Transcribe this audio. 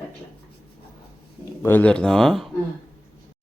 అట్లా. బయలుదేరుదామా? ఆ.